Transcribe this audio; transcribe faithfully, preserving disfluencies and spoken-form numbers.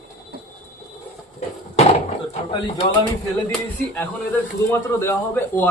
তো টোটালি জল আমি ফেলে দিয়েছি, এখন এদের শুধুমাত্র দেওয়া হবে ও।